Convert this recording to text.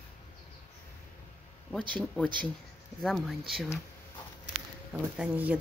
Очень-очень заманчиво. Вот они едут.